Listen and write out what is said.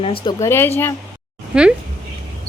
નાસ્તો કરે છે.